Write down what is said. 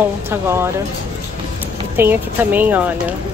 Agora. E tem aqui também, olha,